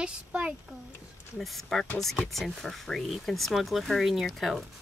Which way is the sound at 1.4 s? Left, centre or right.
Centre.